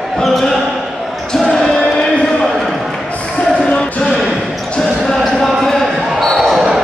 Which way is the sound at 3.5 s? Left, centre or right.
Centre.